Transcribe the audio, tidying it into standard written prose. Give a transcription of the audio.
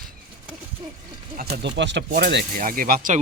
আচ্ছা, দোপাশটা পরে দেখাই, আগে বাচ্চা।